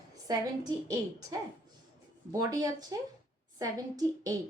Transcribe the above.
78, হ্যাঁ, বডি আছে 78।